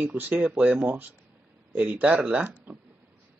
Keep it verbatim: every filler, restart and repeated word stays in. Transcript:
Inclusive podemos editarla.